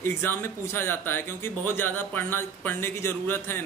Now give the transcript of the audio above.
Exam में पूछा जाता है, क्योंकि बहुत ज़्यादा पढ़ने की ज़रूरत है।